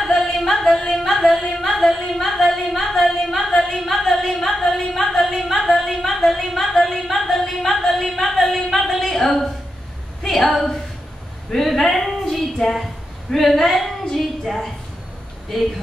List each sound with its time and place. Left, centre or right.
0.0 s music: centre
0.7 s singing: centre
1.0 s singing: centre
4.9 s a sound: centre
13.4 s speech: centre
14.2 s a sound: centre